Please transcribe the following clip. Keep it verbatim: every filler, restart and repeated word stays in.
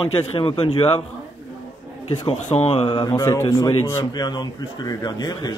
trente-quatrième Open du Havre. Qu'est-ce qu'on ressent euh, avant cette nouvelle Ben, on ressent qu'on édition? A pris un an de plus que les dernières. Et